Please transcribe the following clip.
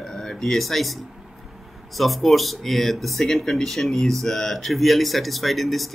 DSIC. So of course, the second condition is trivially satisfied in this